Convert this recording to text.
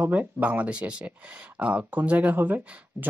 হবে? বাংলাদেশে এসে। কোন জায়গায় হবে?